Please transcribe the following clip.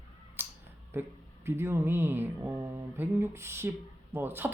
비디움이 160, 뭐 차트.